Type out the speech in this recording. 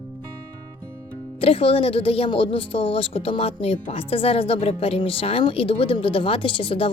3 хвилини додаємо 1 столову ложку томатної пасти. Зараз добре перемішаємо і будемо додавати ще сюди.